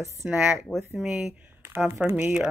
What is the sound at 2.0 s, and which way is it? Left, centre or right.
Speech, centre.